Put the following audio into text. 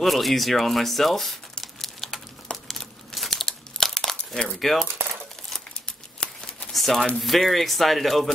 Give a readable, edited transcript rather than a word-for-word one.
A little easier on myself. There we go. So I'm very excited to open